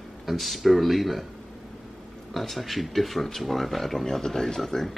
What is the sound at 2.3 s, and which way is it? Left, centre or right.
Speech, centre.